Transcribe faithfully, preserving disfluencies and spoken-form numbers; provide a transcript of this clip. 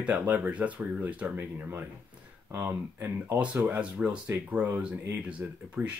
That leverage, that's where you really start making your money. Um, and also, as real estate grows and ages, it appreciates.